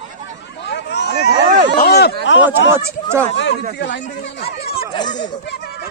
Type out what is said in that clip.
Coach coach চল।